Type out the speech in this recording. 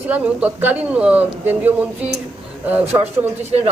এবং তৎকালীন কেন্দ্রীয় মন্ত্রী, স্বরাষ্ট্রমন্ত্রী ছিলেন।